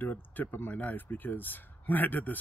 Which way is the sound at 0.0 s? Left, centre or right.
Left.